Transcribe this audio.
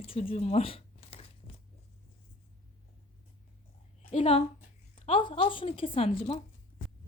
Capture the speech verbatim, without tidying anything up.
Bir çocuğum var. Ela al, al şunu kes anneciğim, al.